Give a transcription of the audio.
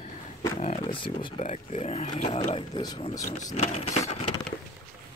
Alright, let's see what's back there. Yeah, I like this one. This one's nice.